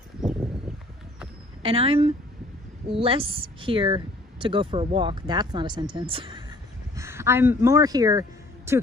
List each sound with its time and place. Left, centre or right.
1.6 s speech: right
7.0 s speech: centre